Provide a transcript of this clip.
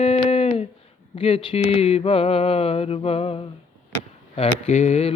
গেছি বারবার। একেলা।